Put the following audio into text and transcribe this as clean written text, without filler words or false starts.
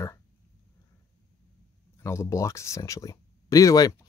And all the blocks essentially. But either way,